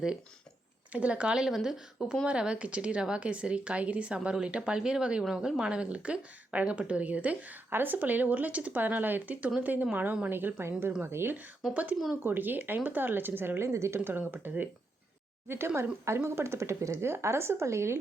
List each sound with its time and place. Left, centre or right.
0.9 s speech: right; by 1.8 s centre
2.2 s a woman's voice: centre; by 11.3 s right
11.7 s a woman's voice: right
14.0 s a woman's voice: right
15.4 s speech: right